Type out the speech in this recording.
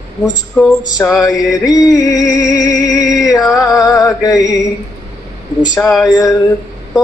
मुझको शायरी आ गई, तू शायर।